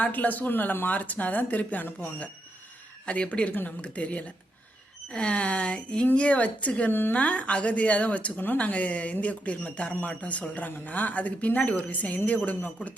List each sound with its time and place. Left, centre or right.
0.0 s speech: left
6.9 s speech: left
7.2 s speech: centre